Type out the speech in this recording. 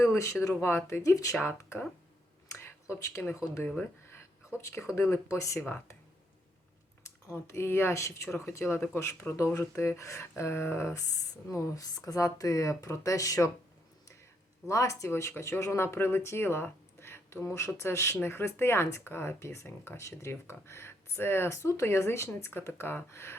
Щедрувати дівчатка, хлопчики не ходили, хлопчики ходили посівати. От, і я ще вчора хотіла також продовжити, ну, сказати про те, що ластівочка, чого ж вона прилетіла? Тому що це ж не християнська пісенька, щедрівка, це суто язичницька така.